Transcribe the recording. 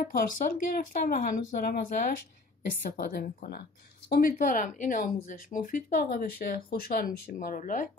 پارسال گرفتم و هنوز دارم ازش استفاده می‌کنم. امیدوارم این آموزش مفید واقع بشه. خوشحال می‌شیم ما رو like.